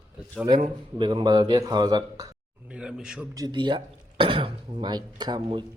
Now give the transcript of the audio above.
তো চলেন বেগুন ভাজা দিয়ে খাওয়া যাক। নিরামিষ সবজি দিয়া মাইখা।